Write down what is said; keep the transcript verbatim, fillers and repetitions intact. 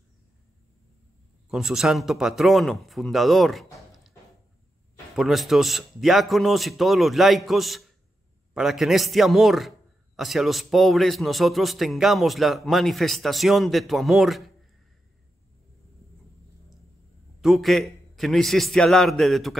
Con su santo patrono, fundador, por nuestros diáconos y todos los laicos, para que en este amor hacia los pobres nosotros tengamos la manifestación de tu amor, tú que, que no hiciste alarde de tu